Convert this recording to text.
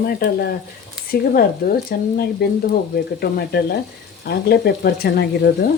Tomato ಎಲ್ಲ ಸಿಗಬಾರ್ದು, ಚೆನ್ನಾಗಿ ಬೆಂದು ಹೋಗಬೇಕು ಟೊಮೆಟೊ ಎಲ್ಲ, ಆಗಲೇ ಪೆಪ್ಪರ್ ಚೆನ್ನಾಗಿರೋದು.